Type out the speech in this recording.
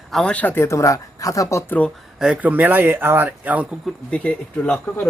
আমার সাথে তোমরা খাতাপত্র একটু মেলায়ে আমার দিকে একটু লক্ষ্য করো।